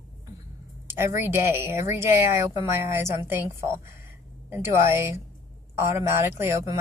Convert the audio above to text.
Every day I open my eyes, I'm thankful. And do I automatically open